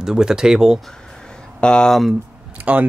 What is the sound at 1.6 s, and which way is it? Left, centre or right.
Speech, centre.